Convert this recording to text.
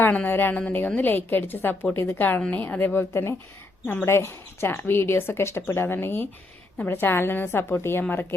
കാണുന്നവരാണെന്നുണ്ടെങ്കിൽ ഒന്ന് ലൈക്ക് അടിച്ച് സപ്പോർട്ട് ചെയ്ത് കാണണേ. അതേപോലെ തന്നെ നമ്മുടെ വീഡിയോസൊക്കെ ഇഷ്ടപ്പെടുകയാണെന്നുണ്ടെങ്കിൽ നമ്മുടെ ചാനലൊന്ന് സപ്പോർട്ട് ചെയ്യാൻ മറക്കരുത്.